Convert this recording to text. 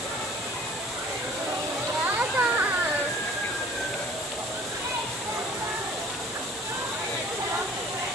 やだ。